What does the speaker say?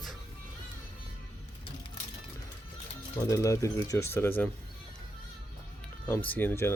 Modelləri bir-bir göstərəcəm. Hamısı yeni gələn.